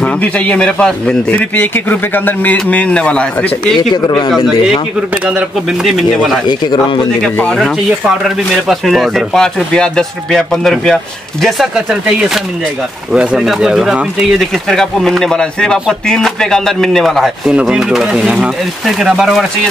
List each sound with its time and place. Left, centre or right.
0.0 s speech: centre
3.7 s speech: left
5.9 s speech: centre
8.2 s speech: centre
11.4 s speech: centre
14.4 s speech: centre
17.5 s speech: centre